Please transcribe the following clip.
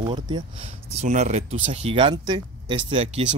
Haworthia. Esta es una retusa gigante. Este de aquí es